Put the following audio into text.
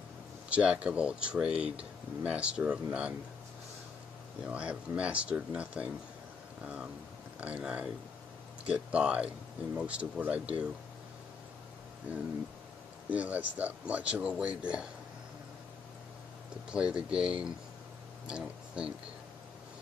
Jack of all trade, master of none. You know, I have mastered nothing, and I get by in most of what I do. And, you know, that's not much of a way to play the game, I don't think.